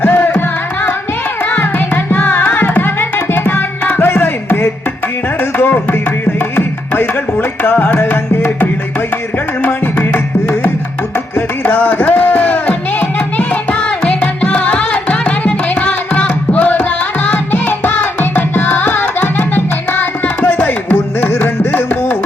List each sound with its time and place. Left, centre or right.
0.0 s music: left
2.0 s carnatic music: left
2.6 s tabla: left
5.4 s music: left
17.2 s tabla: left
21.2 s carnatic music: left